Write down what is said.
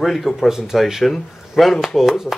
Really good presentation. Round of applause.